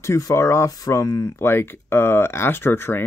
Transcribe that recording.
Too far off from, like, Astrotrain.